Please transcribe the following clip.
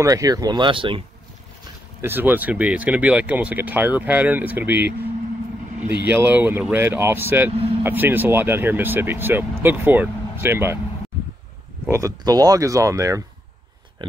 Right here, one last thing. This is what it's going to be. It's going to be like almost like a tiger pattern. It's going to be the yellow and the red offset. I've seen this a lot down here in Mississippi. So look forward. Stand by. Well, the log is on there, and